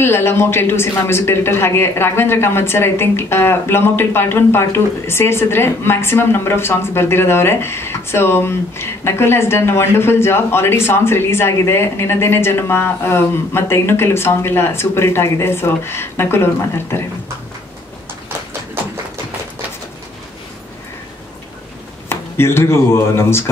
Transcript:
Love Mocktail 2 cinema music director ಹಾಗೆ Raghavendra Kamath sir, I think Love Mocktail part 1 part 2 ಸೇರಿಸಿದ್ರೆ maximum number of songs ಬರ್ದಿರೋದವ್ರೆ. So Nakul has done wonderful job. Already songs release ಆಗಿದೆ, ನಿನ್ನದೇನೆ ಜನ್ಮ ಮತ್ತೆ ಇನ್ನೂ ಕೆಲವು song ಎಲ್ಲ super hit ಆಗಿದೆ. So Nakul ಅವ್ರು ಮಾತಾಡ್ತಾರೆ. ಎಲ್ರಿಗೂ ನಮಸ್ಕಾರ.